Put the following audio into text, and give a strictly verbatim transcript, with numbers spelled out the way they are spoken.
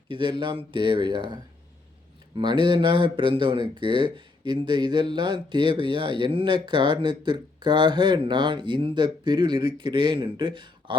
இதெல்லாம் தேவையா? மனிதனாக பிறந்தவனுக்கு இந்த இதெல்லாம் தேவையா? என்ன காரணத்திற்காக நான் இந்த பிரிவில் இருக்கிறேன் என்று.